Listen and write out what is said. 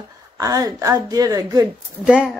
I did a good that.